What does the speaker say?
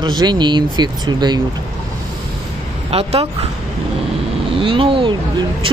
Заражение и инфекцию дают. А так, ну,